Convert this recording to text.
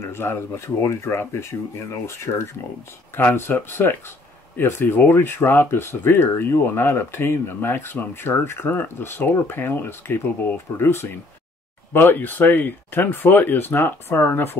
There's not as much voltage drop issue in those charge modes. Concept 6. If the voltage drop is severe, you will not obtain the maximum charge current the solar panel is capable of producing. But you say 10 foot is not far enough.